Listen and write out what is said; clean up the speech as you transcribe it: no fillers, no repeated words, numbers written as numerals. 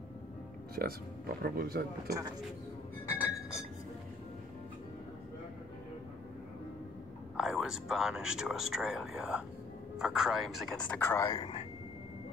Сейчас попробую взять бутылку. I was banished to Australia for crimes against the crown.